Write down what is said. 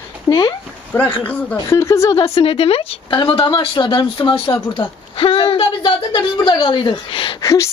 Ne? Bura Kırgız odası. Hırkız odası ne demek? Benim odamı açtılar, benim üstümü açtılar burada. Ha. İşte burada biz zaten de biz burada kalıyorduk. Hırsız.